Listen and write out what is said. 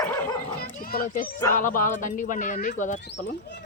చిప్పలు వచ్చేసి చాలా బాగా దండిగా పండేయండి గోదావరి చిప్పలు.